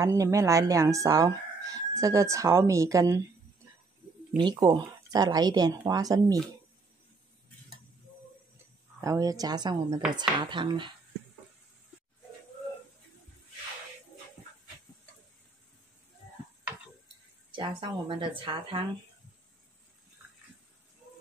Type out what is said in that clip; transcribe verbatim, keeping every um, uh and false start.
碗里面来两勺这个糙米跟米果，再来一点花生米，然后要加上我们的茶汤了。加上我们的茶汤。